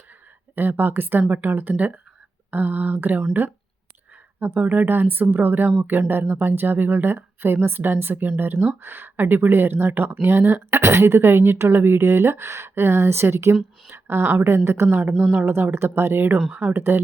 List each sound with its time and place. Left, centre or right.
0.5 s speech: right
4.4 s speech: right
14.8 s speech: right
15.7 s speech: right
16.5 s speech: right
16.7 s speech: right